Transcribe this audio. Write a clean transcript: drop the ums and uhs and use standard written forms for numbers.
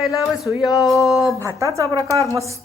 बसूया. भाताचा प्रकार मस्त.